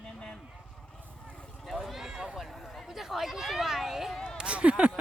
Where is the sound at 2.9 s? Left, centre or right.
Centre.